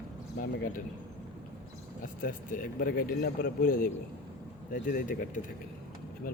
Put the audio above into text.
বামে কাটেন, আস্তে আস্তে, একবারে কাটেন না, পরে পড়ে যাবো। যাইতে যাইতে কাটতে থাকেন। এবার।